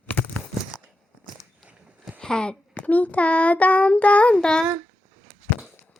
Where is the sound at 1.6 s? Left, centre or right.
Right.